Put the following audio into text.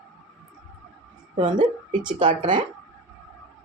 இது வந்து பிச்சு காட்டுறேன்.